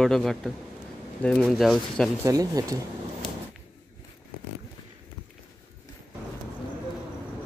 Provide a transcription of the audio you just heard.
ବଡ଼ ବାଟ ଦେଇ ମୁଁ ଯାଉଛି ଚାଲି ଚାଲି ଏଠି।